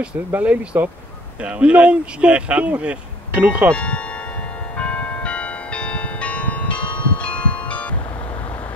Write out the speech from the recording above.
Bij Lelystad. Ja, maar jij gaat Non-stop door. niet weg. Genoeg gehad.